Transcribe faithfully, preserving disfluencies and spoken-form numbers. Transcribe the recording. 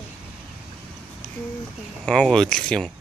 Аавгаа хөдлөх юм.